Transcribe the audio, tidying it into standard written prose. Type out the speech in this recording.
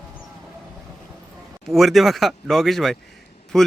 वरती बघा डॉगेश भाई फुल.